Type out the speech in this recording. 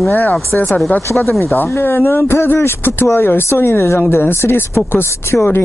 액세서리가 추가됩니다. 실내에는 paddle shift와 열선이 내장된 3스포크 steering.